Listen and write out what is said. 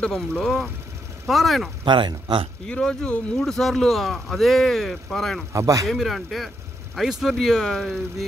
మండపంలో పారాయణం. పారాయణం. ఈరోజు 3 సార్లు అదే పారాయణం. అబ్బా. ఏమిరా అంటే ఐశ్వర్య.